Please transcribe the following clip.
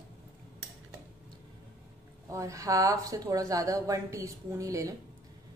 और हाफ से थोड़ा ज़्यादा 1 टीस्पून ही ले लें।